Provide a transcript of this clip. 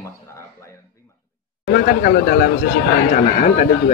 Memang kan kalau dalam sisi perencanaan tadi juga.